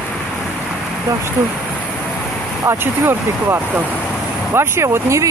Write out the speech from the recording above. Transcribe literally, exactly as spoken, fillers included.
Так что... А, четвертый квартал. Вообще вот не видно.